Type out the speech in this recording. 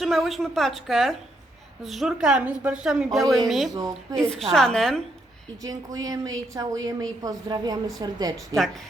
Otrzymałyśmy paczkę z żurkami, z barszczami białymi Jezu, i z pycha. chrzanem. I dziękujemy, i całujemy, i pozdrawiamy serdecznie. Tak.